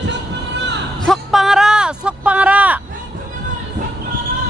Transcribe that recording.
석방하라! 석방하라!